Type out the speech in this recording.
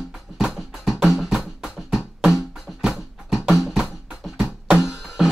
(no speech)